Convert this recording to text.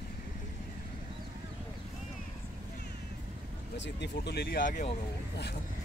वैसे इतनी फोटो ले ली, आ गया होगा वो।